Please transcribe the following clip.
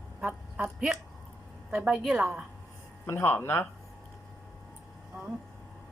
ผัดพริก ใส่ใบยี่หร่า มันหอมนะ อ๋อ